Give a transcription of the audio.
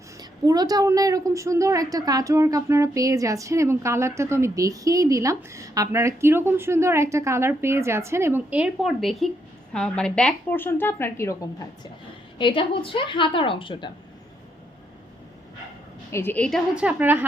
পুরোটা ওড়না এরকম সুন্দর একটা কাটওয়ার্ক আপনারা পেয়ে যাচ্ছেন এবং কালারটা তো আমি দেখিয়েই দিলাম আপনারা কীরকম সুন্দর একটা কালার পেয়ে যাচ্ছেন। এবং এরপর দেখি মানে ব্যাক পোর্শনটা আপনার কীরকম থাকছে। এটা হচ্ছে হাতার অংশটা, এই যে এটা হচ্ছে আপনারা।